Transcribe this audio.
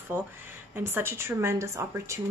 And such a tremendous opportunity.